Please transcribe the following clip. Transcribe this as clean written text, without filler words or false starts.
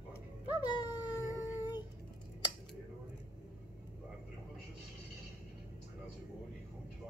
Bye bye. En als uw olie goed